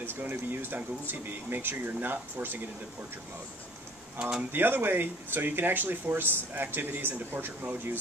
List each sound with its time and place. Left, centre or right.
0.0 s speech: right
4.2 s speech: centre
4.5 s speech: right